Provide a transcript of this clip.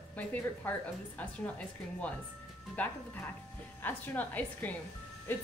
My favorite part of this astronaut ice cream was the back of the pack, astronaut ice cream. It's